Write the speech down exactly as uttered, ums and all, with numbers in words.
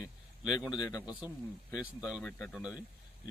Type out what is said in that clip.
లేకుండా చేయడం కోసం ఫేస్ని తగలబెట్టినట్టున్నది.